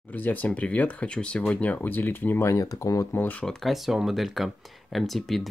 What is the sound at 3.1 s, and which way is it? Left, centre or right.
Speech, left.